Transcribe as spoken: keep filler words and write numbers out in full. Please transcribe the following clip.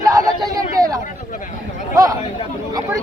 அதை செய்ய. அப்படி.